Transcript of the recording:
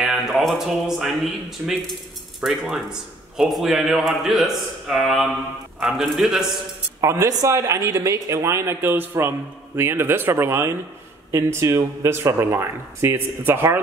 And all the tools I need to make brake lines. Hopefully I know how to do this. I'm gonna do this. On this side, I need to make a line that goes from the end of this rubber line into this rubber line. See, it's a hard